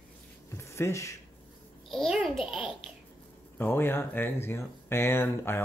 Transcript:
And fish. And egg. Oh yeah, eggs, yeah. And I